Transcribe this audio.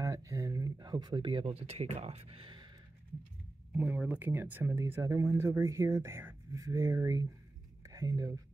And hopefully be able to take off. When we're looking at some of these other ones over here, they are very kind of